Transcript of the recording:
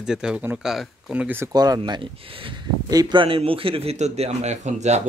যেতে হবে, কোনো কিছু করার নাই। এই প্রাণীর মুখের ভিতর দিয়ে আমরা এখন যাব।